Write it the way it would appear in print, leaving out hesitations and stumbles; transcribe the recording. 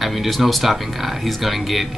I mean, there's no stopping God. He's going to get